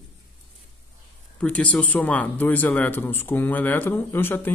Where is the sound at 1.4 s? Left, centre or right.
Centre.